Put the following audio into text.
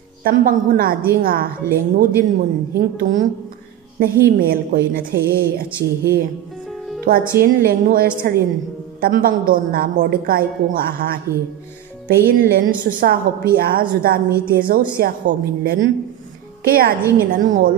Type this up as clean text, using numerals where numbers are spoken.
Tambang hun a dinga lengnu dinmun hing tung na hi mel koi na thei ei, a chi hi. Tua chin lengnu Esther in tambang dawnna Mordekai kungah a ha hi. Pei inlen Susa khopi a Judah mite zosia khawm inlen, kei a dingin an ngawl